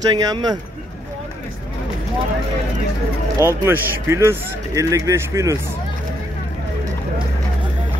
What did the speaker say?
O'lchanganmi? 60 plus 55 plus.